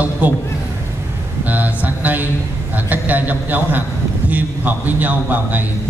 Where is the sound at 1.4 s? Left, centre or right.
Right.